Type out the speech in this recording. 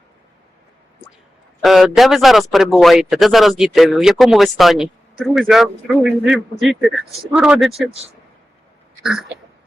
Де ви зараз перебуваєте? Де зараз діти? В якому ви стані? Друзі, діти, родичі.